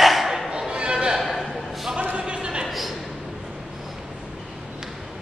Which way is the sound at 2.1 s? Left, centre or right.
Right.